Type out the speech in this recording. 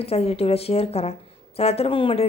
रिलेटिव्हला share करा. चला तर मग मंडळी.